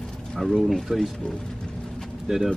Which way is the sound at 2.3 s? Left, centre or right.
Centre.